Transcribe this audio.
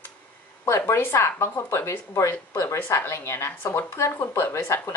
เปิดบริษัท บางคนเปิดบริษัทอะไรเงี้ยนะ สมมติเพื่อนคุณเปิดบริษัทคุณ